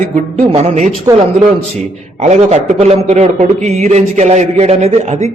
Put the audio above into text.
గుడ్డు, మనం నేర్చుకోవాలి అందులోంచి. అలాగే ఒక అట్టుపళ్ళు అమ్ముకునేవాడు కొడుకు ఈ రేంజ్కి ఎలా ఎదిగాడు అనేది అది.